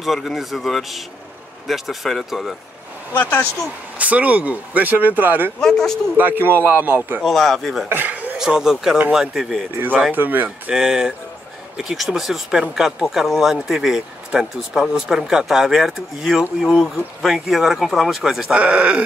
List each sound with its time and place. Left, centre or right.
0.0 s speech: centre
3.1 s speech: left
4.0 s speech: right
5.6 s speech: centre
6.1 s speech: right
7.2 s speech: centre
7.9 s a sound: right
8.4 s speech: centre
10.1 s speech: right
10.7 s speech: centre
18.6 s speech: centre